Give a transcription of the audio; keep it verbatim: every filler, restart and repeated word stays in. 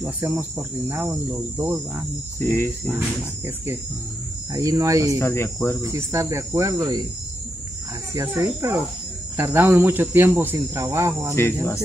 Lo hacemos coordinado en los dos, ¿va? Sí, sí. Ah, es que ahí no hay... Estar de acuerdo. Sí, estar de acuerdo y así así, pero tardamos mucho tiempo sin trabajo. Sí,.